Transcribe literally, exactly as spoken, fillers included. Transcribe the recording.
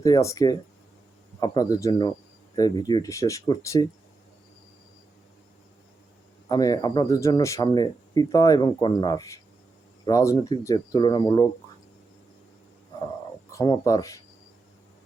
আজকে আপনাদের জন্য এই ভিডিওটি শেষ করছি। আমি আপনাদের জন্য সামনে পিতা এবং কন্যার রাজনৈতিক যে তুলনামূলক ক্ষমতার।